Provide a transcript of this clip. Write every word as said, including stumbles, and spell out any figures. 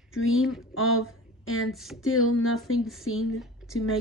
Dream of, and still nothing seemed to make.